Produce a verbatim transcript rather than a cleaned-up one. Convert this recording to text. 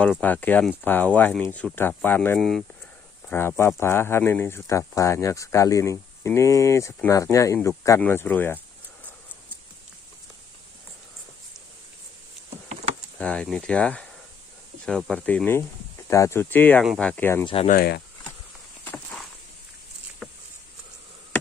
Bagian bawah ini sudah panen berapa bahan ini, sudah banyak sekali ini. Ini sebenarnya indukan Mas Bro ya. Nah ini dia seperti ini. Kita cuci yang bagian sana ya.